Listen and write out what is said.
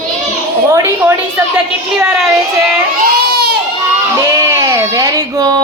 હોડી હોડી શબ્દ કેટલી વાર આવે છે? બે. Very good.